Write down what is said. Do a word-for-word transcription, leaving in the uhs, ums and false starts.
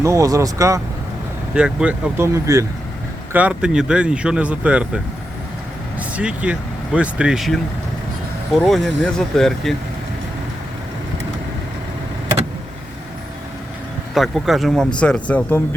Нового зразка, якби автомобіль. Карти ніде нічого не затерте. Стійки без тріщин, пороги не затерті. Так, покажемо вам серце автомобіля.